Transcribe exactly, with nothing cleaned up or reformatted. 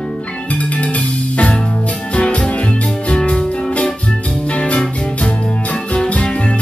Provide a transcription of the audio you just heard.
(no speech)